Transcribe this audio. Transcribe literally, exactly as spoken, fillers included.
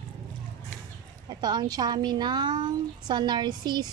Ito ang chami ng San Narciso.